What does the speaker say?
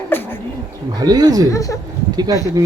ভালোই হয়েছে। ঠিক আছে, তুমি।